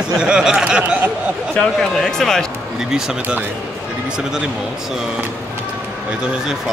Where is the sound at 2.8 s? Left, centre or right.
Centre.